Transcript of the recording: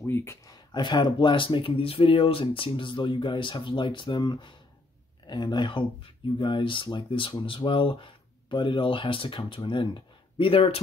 Week. I've had a blast making these videos, and it seems as though you guys have liked them, and I hope you guys like this one as well, but it all has to come to an end. Be there tomorrow.